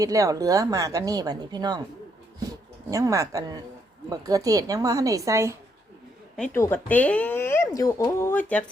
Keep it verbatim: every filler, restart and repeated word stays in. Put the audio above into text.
แล้วเหลือหมากอันนี้บัดนี้พี่น้อง ยังหมากอันบักเขือเทศยังบ่ทันได้ใส่ ในตู้ก็เต็มอยู่โอ้ยจัก